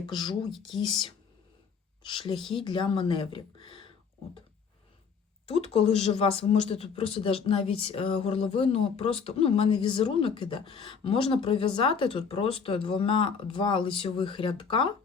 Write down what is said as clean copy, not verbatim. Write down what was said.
Кажу, якісь шляхи для маневрів. От. Тут, коли вже у вас, ви можете тут просто навіть горловину, просто, ну, в мене візерунок іде, можна пров'язати тут просто два лицьових рядка.